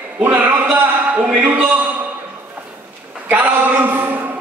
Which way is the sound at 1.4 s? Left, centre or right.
Right.